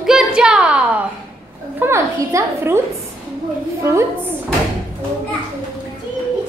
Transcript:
Good job. Come on, pizza. Fruits. Fruits.